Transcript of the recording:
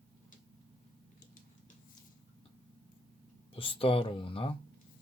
Пуста руна.